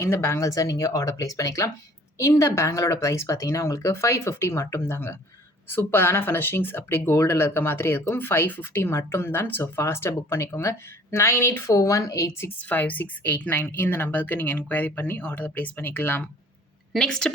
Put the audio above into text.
இந்த பேங்கிள்ஸை நீங்கள் order place பண்ணிக்கலாம். இந்த பேங்கிளோட ப்ரைஸ் பார்த்தீங்கன்னா உங்களுக்கு 550 மட்டும் தாங்க. சூப்பரான ஃபினிஷிங்ஸ், அப்படி கோல்டில் இருக்க மாதிரி இருக்கும். 550 மட்டும் தான். ஸோ ஃபாஸ்ட்டாக புக் பண்ணிக்கோங்க. 9841865689 இந்த நம்பருக்கு நீங்கள் என்கொயரி பண்ணி ஆர்டர் ப்ளேஸ் பண்ணிக்கலாம். நெக்ஸ்ட்.